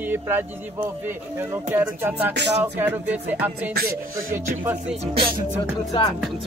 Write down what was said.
Pra desenvolver. Eu não quero te atacar, eu quero ver você aprender. Porque tipo assim, meu truta.